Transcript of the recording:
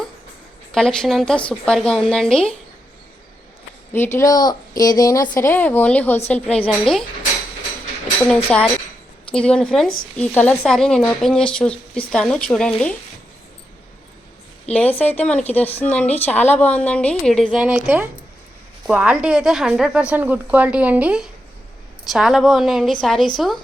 Collection అంతా సూపర్గా ఉందండి. వీటిలో ఏదైనా సరే only wholesale price అండి. ఇప్పుడు నేను శారీ, ఇదిగోండి ఫ్రెండ్స్, ఈ కలర్ శారీ నేను ఓపెన్ చేసి చూపిస్తాను చూడండి. లేస్ అయితే మనకి ఇది వస్తుందండి. చాలా బాగుందండి ఈ డిజైన్ అయితే. క్వాలిటీ అయితే 100% గుడ్ క్వాలిటీ అండి. చాలా బాగున్నాయండి శారీసు.